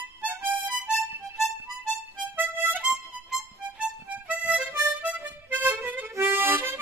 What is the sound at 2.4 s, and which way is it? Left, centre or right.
Harmonica, right.